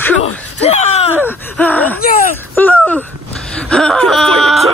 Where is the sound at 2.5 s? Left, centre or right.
Centre.